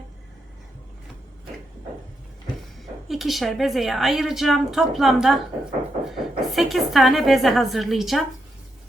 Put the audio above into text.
İkişer bezeye ayıracağım. Toplamda 8 tane beze hazırlayacağım.